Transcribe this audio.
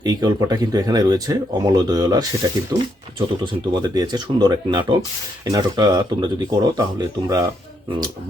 এই গল্পটা কিন্তু এখানে রয়েছে অমল দয়ালার, সেটা কিন্তু চতুর্থ শ্রেণী তোমাদের দিয়েছে। সুন্দর একটি নাটক। এই নাটকটা তোমরা যদি করো তাহলে তোমরা।